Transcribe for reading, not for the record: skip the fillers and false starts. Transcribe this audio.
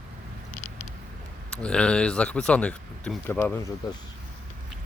Jest zachwycony tym kebabem, że też.